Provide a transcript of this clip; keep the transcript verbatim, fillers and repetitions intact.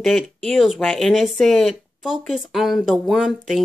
That is right. And it said, focus on the one thing.